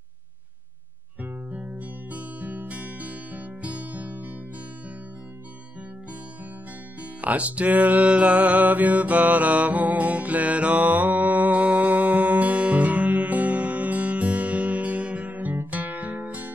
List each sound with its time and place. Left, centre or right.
1.6 s music: right
7.0 s music: right